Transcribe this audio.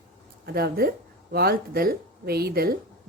அதாவது வாழ்த்துதல், வெய்தல்,